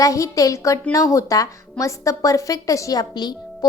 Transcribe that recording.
ही तेलकट न होता मस्त परफेक्ट अशी आपली.